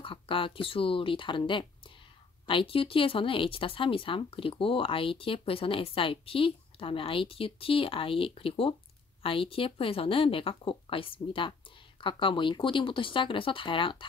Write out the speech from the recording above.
각각 기술이 다른데 ITUT에서는 H.323, 그리고 IETF에서는 SIP, 그 다음에 ITUT, I, 그리고 IETF에서는 MegaCo가 있습니다. 각각 뭐 인코딩부터 시작을 해서.